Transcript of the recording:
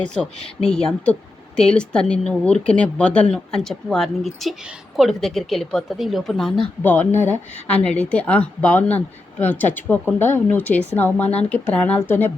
చేసావు, నీ ఎంత తేలుస్తాను, నిన్ను ఊరికనే వదలను అని చెప్పి వార్నింగ్ ఇచ్చి కొడుకు దగ్గరికి వెళ్ళిపోతుంది. ఈ లోపు నాన్న బాగున్నారా అని అడిగితే, బాగున్నాను, చచ్చిపోకుండా నువ్వు చేసిన అవమానానికి ప్రాణాలతోనే.